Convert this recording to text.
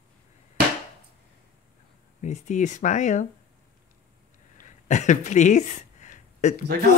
Let me see you smile. Please. He's like, no.